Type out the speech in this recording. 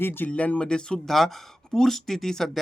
जिल्ह्यांमध्ये सुद्धा पूरस्थिती सध्या.